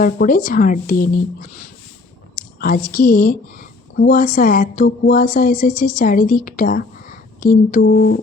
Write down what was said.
করে ঝাড় দিয়ে নিই। আজকে কুয়াশা, এত কুয়াশা এসেছে চারিদিকটা, কিন্তু।